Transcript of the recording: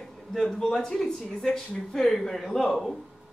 The volatility is actually very, very low.